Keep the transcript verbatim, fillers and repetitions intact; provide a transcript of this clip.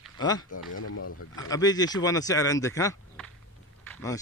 ها؟ ثاني أنا ما الحق. أبي اجي أشوف أنا سعر عندك. ها؟ ماشي.